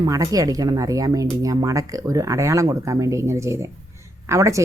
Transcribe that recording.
മടക്കി അടിക്കണമെന്ന് അറിയാൻ വേണ്ടി ഞാൻ മടക്ക് ഒരു അടയാളം കൊടുക്കാൻ വേണ്ടി ഇങ്ങനെ ചെയ്തേ. അവിടെ.